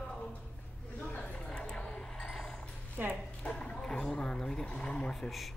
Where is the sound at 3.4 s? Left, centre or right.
Centre.